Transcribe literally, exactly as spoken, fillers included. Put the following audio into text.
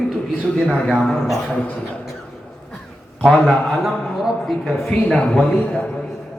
তো কিছুদিন আগে আমার বাসায় ছিল। ক্বালা আলাম নুরাব্বিকা ফিনা ওয়ালিদা।